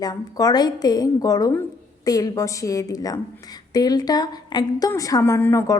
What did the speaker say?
কড়াইতে গরম তেল বসিয়ে দিলাম। তেলটা একদম সামান্য গরম।